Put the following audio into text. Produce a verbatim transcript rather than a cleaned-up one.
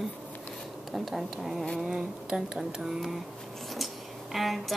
Dun, dun, dun, dun, dun, dun. And